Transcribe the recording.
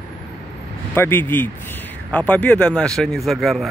Победить. А победа наша не за горами.